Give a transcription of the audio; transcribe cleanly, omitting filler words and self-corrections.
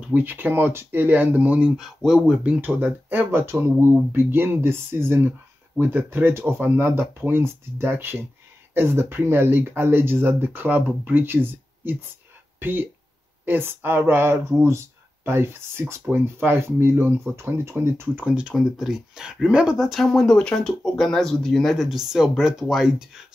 Which came out earlier in the morning, where we're being told that Everton will begin the season with the threat of another points deduction, as the Premier League alleges that the club breaches its PSR rules by 6.5 million for 2022-2023. Remember that time when they were trying to organize with the United to sell Braithwaite?